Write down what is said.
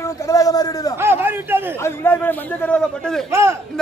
கடலாக மாறிவிட்டது. மாறிவிட்டது. அது உள்ளாக மஞ்சள் கருவாகப்பட்டது. இந்த.